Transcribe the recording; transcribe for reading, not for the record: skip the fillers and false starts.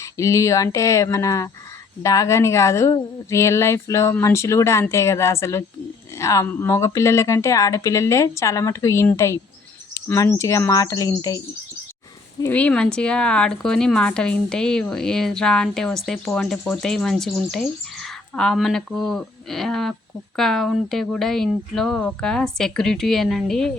ఇల్లు అంటే మన డాగ్ అని కాదు, రియల్ లైఫ్లో మనుషులు కూడా అంతే కదా. అసలు మగపిల్లల కంటే ఆడపిల్లలే చాలా మటుకు వింటాయి, మంచిగా మాటలు వింటాయి. ఇవి మంచిగా ఆడుకొని మాటలు వింటాయి, రా అంటే వస్తాయి, పో అంటే పోతాయి, మంచిగా ఉంటాయి. మనకు కుక్క ఉంటే కూడా ఇంట్లో ఒక సెక్యూరిటీ ఏనండి.